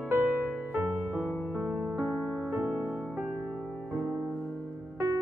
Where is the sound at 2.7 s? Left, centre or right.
Centre.